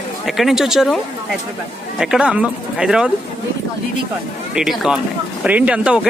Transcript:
ఎక్కడి నుంచి వచ్చారు? హైదరాబాద్. ఎక్కడ? Hyderabad DD colony. మరి ఏంటి అంతా ఒకే?